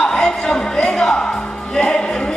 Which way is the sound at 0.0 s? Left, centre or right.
Centre.